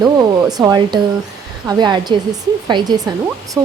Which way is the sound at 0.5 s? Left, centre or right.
Centre.